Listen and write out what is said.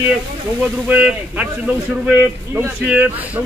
90 रुपये, 800, 900 रुपये, 900.